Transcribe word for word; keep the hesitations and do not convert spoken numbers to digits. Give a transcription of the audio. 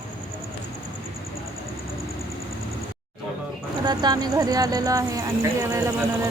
तर आता आम्ही घरी आलेलो आहे आणि जेवायला बनवलेलं.